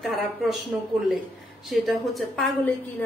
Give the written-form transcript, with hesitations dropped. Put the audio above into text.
কারা প্রশ্ন করলে সেটা হচ্ছে পাগলে কিনা।